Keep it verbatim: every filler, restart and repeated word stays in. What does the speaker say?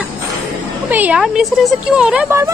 अबे यार मेरे साथ ऐसा क्यों हो रहा है बार बार?